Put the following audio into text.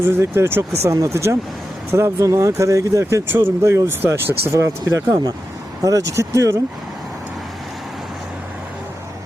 Özellikleri çok kısa anlatacağım. Trabzon'dan Ankara'ya giderken Çorum'da yol üstü açtık. 06 plaka ama. Aracı kilitliyorum.